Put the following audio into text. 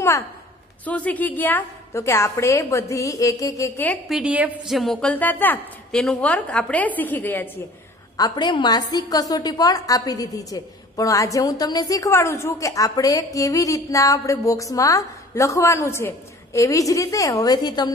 માં શું શીખી ગયા? તો કે આપણે બધી એક એક એક એક પીડીએફ જે મોકલતા હતા તેનું વર્ક આપણે શીખી ગયા છીએ. આપણે માસિક કસોટી પણ આપી દીધી છે, પણ આજે હું તમને શીખવાડું છું કે આપણે કેવી રીતના આપણે બોક્સમાં લખવાનું છે. એવી જ રીતે હવેથી તમને.